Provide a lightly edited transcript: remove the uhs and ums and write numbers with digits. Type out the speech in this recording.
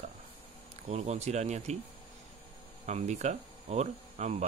कौन कौन सी रानियां थी? अंबिका और अंबा।